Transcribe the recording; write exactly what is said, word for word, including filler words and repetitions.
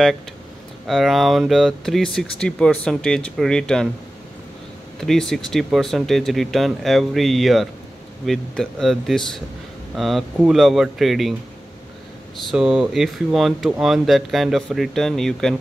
Around uh, three sixty percentage return, three sixty percentage return every year with uh, this uh, cool hour trading. So if you want to earn that kind of return, you can.